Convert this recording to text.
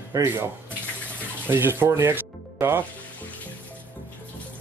There you go. And you just pouring the excess off.